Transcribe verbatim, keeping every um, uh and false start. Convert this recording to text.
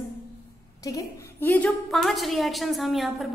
ठीक है, ये जो पांच रिएक्शंस हम यहाँ पर।